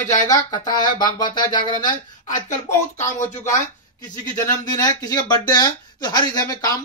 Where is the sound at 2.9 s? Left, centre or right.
Left.